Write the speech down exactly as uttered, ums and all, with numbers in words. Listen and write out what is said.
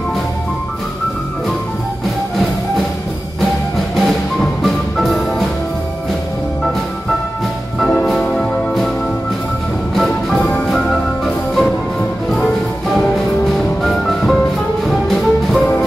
(no speech)